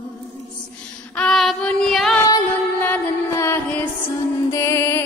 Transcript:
Avon yalun lananare sunde.